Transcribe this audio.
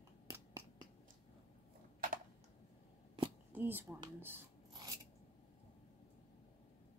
These ones.